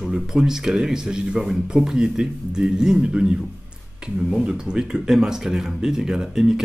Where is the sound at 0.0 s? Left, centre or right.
Centre.